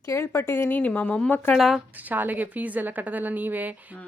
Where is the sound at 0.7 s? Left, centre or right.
Left.